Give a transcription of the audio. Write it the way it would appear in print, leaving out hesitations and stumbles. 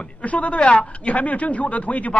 说的对啊，你还没有征求我的同意就把。